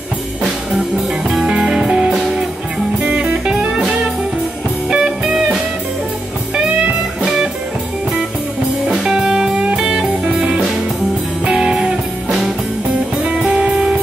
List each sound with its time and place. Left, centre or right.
1.4 s music: centre
8.9 s music: centre